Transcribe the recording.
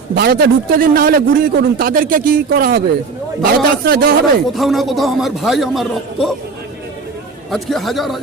ভারতে ঢুকতে দিন, না হলে গুড়িয়ে করুন, তাদেরকে কি করা হবে? ভারতে আশ্রয় দেওয়া হবে? কোথাও না কোথাও আমার ভাই, আমার রক্ত। আজকে হাজার।